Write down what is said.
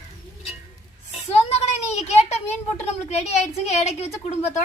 சொந்தங்களே, நீங்க கேட்ட மீன் புட்டு நம்மளுக்கு ரெடி ஆயிடுச்சுங்க. எடைக்கு வச்சு குடும்பத்தோட.